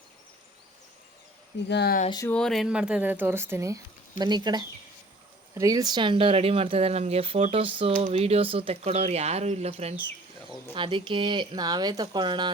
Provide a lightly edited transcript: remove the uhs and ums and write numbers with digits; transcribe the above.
ಈಗ ಶಿವ ಅವ್ರು ಏನು ಮಾಡ್ತಾಯಿದ್ದಾರೆ ತೋರಿಸ್ತೀನಿ ಬನ್ನಿ ಈ ಕಡೆ. Reel stand ready ಮಾಡ್ತಾಯಿದ್ದಾರೆ. ನಮಗೆ ಫೋಟೋಸು ವೀಡಿಯೋಸು ತೆಕ್ಕೊಡೋರು ಯಾರೂ ಇಲ್ಲ ಫ್ರೆಂಡ್ಸ್, ಅದಕ್ಕೆ ನಾವೇ ತಕ್ಕೊಳ್ಳೋಣ.